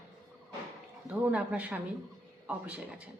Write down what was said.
ধরুন আপনার স্বামী অফিসে গেছেন।